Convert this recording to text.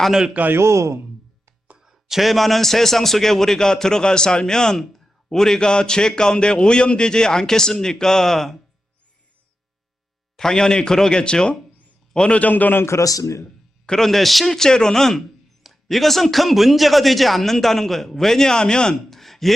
않을까요? 죄 많은 세상 속에 우리가 들어가 살면 우리가 죄 가운데 오염되지 않겠습니까? 당연히 그러겠죠. 어느 정도는 그렇습니다. 그런데 실제로는 이것은 큰 문제가 되지 않는다는 거예요. 왜냐하면